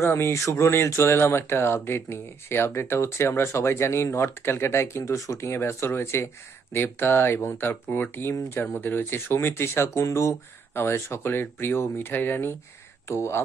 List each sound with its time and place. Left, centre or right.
0.0 s speech: left
5.5 s speech: left
13.1 s speech: left